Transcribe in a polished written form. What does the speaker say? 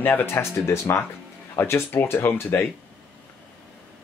Never tested this Mac. I just brought it home today.